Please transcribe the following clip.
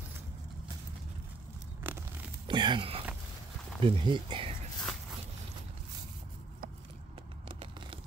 Yan. Binhi.